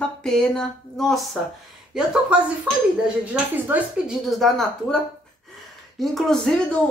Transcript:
A pena. Nossa, eu tô quase falida, gente. Já fiz dois pedidos da Natura, inclusive do